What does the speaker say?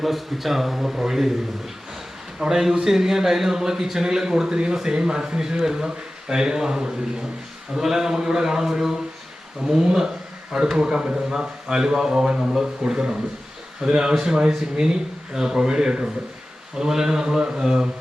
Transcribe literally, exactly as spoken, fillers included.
Plus കിച്ചണാണ് നമ്മൾ provide ചെയ്തിരിക്കുന്നത്. അവിടെ യൂസ് ചെയ്തിരിക്കുന്ന ടൈല് നമ്മൾ കിച്ചണിൽ കൊടുത്തിരിക്കുന്ന സെയിം മാറ്റ് ഫിനിഷിൽ വരുന്ന ടൈലുകളാണ് കൊടുത്തിരിക്കുന്നത്. അതുപോലെ നമുക്കിവിടെ കാണാൻ ഒരു മൂന്ന് അടുപ്പ് വെക്കാൻ പറ്റുന്ന അലുവ ഓവൻ നമ്മൾ കൊടുത്തിട്ടുണ്ട്. അതിനാവശ്യമായ ചിമ്മിനി പ്രൊവൈഡ് ചെയ്തിട്ടുണ്ട്. അതുപോലെ തന്നെ നമ്മൾ.